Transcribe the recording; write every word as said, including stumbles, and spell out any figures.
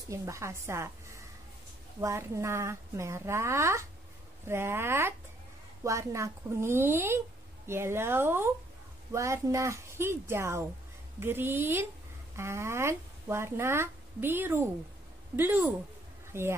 In bahasa. Warna merah, red, warna kuning, yellow, warna hijau, green, and warna biru, blue. Ya.